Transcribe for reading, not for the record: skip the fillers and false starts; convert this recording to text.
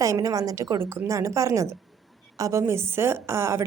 ടൈമിന് വന്നിട്ട് കൊടുക്കും എന്നാണ് പറഞ്ഞത്. അപ്പോൾ മിസ്സ് അവിടെ.